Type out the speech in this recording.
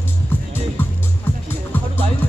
바로.